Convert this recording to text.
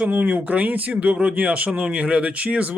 Шановні українці, доброго дня, шановні глядачі. З